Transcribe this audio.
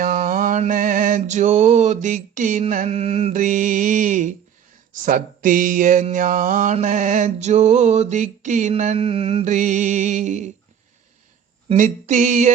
ஞான ஜோதிக்கு நன்றி. சத்திய ஞான ஜோதிக்கு நன்றி. நித்திய.